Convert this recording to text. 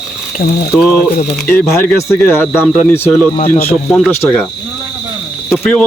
তো এই ভাইয়ের কাছ থেকে দামটা নিচ্ছে হলো 350 টাকা। তো প্রিয়।